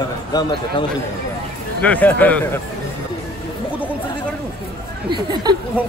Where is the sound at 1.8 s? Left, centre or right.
Centre.